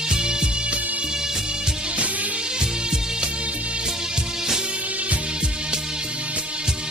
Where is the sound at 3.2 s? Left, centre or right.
Right.